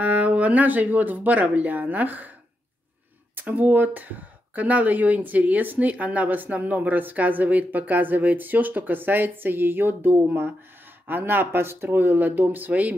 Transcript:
Она живет в Боровлянах. Вот. Канал ее интересный. Она в основном рассказывает, показывает все, что касается ее дома. Она построила дом своими.